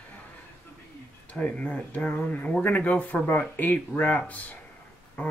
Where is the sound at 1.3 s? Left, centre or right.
Centre.